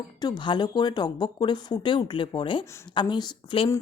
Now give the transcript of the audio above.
একটু ভালো করে টকবক করে ফুটে উঠলে পরে আমি ফ্লেম।